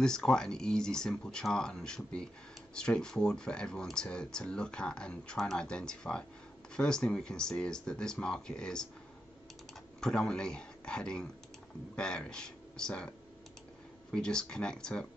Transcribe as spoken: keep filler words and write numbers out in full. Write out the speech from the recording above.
This is quite an easy, simple chart and should be straightforward for everyone to, to look at and try and identify. The first thing we can see is that this market is predominantly heading bearish. So if we just connect up.